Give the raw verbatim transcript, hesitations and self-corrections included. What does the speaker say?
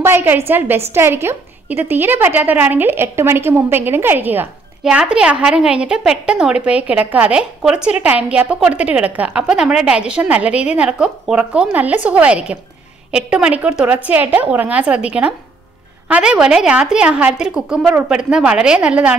മുമ്പായി കഴിച്ചാൽ ബെസ്റ്റ് ആയിരിക്കും. ഇത് തീരെ പറ്റാത്തവരാണെങ്കിൽ എട്ട് മണിക്ക് മുമ്പെങ്കിലും കഴിക്കുക. രാത്രി ആഹാരം കഴിഞ്ഞിട്ട് പെട്ടെന്ന് ഓടിപ്പോയി കിടക്കാതെ കുറച്ചൊരു ടൈം ഗ്യാപ്പ് കൊടുത്തിട്ട് കിടക്കുക. അപ്പോൾ നമ്മുടെ ഡൈജഷൻ നല്ല രീതിയിൽ നടക്കും, ഉറക്കവും നല്ല സുഖമായിരിക്കും. എട്ട് മണിക്കൂർ തുടർച്ചയായിട്ട് ഉറങ്ങാൻ ശ്രദ്ധിക്കണം. അതേപോലെ രാത്രി ആഹാരത്തിൽ കുക്കുംബർ ഉൾപ്പെടുത്തുന്നത് വളരെ നല്ലതാണ്.